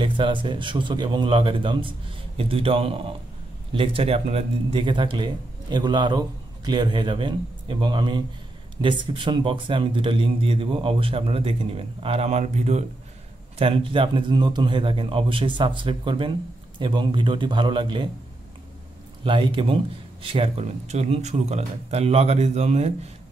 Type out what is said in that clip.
Lecture আছে সূচক এবং লগারিদমস, এই দুইটা লেকচারই আপনারা দেখে থাকলে এগুলো আরও ক্লিয়ার হয়ে যাবেন। এবং আমি ডেসক্রিপশন বক্সে আমি দুইটা লিঙ্ক দিয়ে দেবো, অবশ্যই আপনারা দেখে নেবেন। আর আমার ভিডিও চ্যানেলটিতে আপনি যদি নতুন হয়ে থাকেন অবশ্যই সাবস্ক্রাইব করবেন এবং ভিডিওটি ভালো লাগলে লাইক এবং শেয়ার করবেন। চলুন শুরু করা যাক। তাহলে লগারিদমের